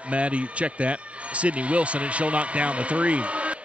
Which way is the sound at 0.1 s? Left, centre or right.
Right.